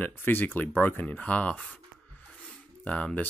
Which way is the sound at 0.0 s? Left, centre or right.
Left.